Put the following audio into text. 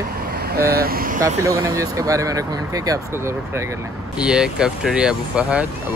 काफ़ी लोगों ने मुझे इसके बारे में रिकमेंड किया कि आप इसको ज़रूर ट्राई कर लें। ये कैफेटेरिया अबू फहद।